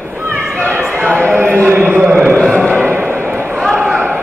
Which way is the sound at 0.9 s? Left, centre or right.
Right.